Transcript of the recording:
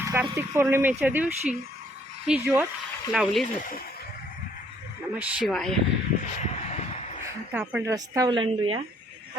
कार्तिक पौर्णिमेच्या दिवशी ही ज्योत लावली जाते. नमः शिवाय. आता आपण रस्ता ओलांडूया.